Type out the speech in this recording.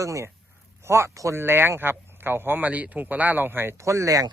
งเนี่ยเพราะทนแรงครับข้าวหอมมะลิทุ่งกุลาร้องไห้ทนแรง